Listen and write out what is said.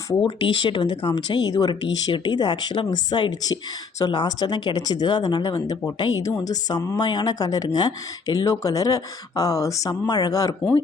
4 T shirt வந்து காமிச்சேன். இது ஒரு டிஷர்ட்டு. இது ஆக்சுவலாக மிஸ் ஆகிடுச்சு. ஸோ லாஸ்ட்டாக தான் கிடச்சிது, அதனால் வந்து போட்டேன். இதுவும் வந்து செம்மையான கலருங்க, எல்லோ கலர், செம்ம அழகாக இருக்கும்.